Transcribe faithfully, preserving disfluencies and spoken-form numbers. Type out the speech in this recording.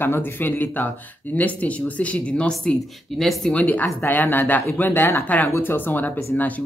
Cannot defend later. The next thing she will say she did not say it. The next thing, when they ask Diana that, when Diana carry and go tell some other person now, she.